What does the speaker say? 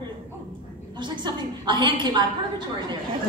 Oh, I was like something, a hand came out of purgatory there.